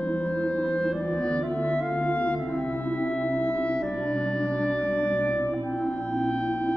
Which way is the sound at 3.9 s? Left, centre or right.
Centre.